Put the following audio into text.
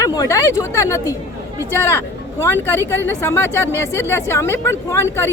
મોઢાએ જોતા નથી બિચારા. ફોન કરી કરીને સમાચાર, મેસેજ લે છે. અમે પણ ફોન કરી.